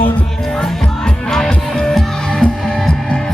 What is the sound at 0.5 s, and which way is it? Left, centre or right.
Music, centre.